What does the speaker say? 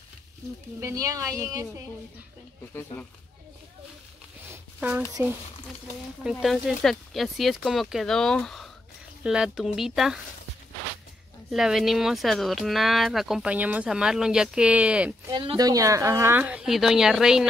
Venían ahí en ese. Ah, sí. Entonces así es como quedó la tumbita. La venimos a adornar, acompañamos a Marlon, ya que doña, ajá, y doña Reina.